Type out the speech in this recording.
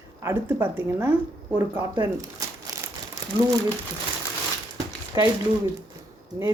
அடுத்து பார்த்திங்கன்னா ஒரு cotton blue with sky blue with.